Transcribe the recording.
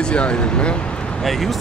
Out here, man. Hey, Houston.